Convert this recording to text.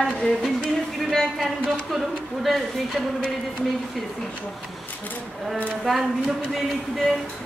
Bildiğiniz gibi ben kendim doktorum. Burada Zeytinburnu Belediyesi meclis üyesiyim. Ben 1952'de